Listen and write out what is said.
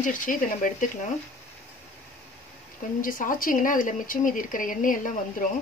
இதை நம்ம எடுத்துக்கலாம். கொஞ்சம் சாய்ச்சிங்கன்னா அதில் மிச்சம் மீதி இருக்கிற எண்ணெய் எல்லாம் வந்துடும்.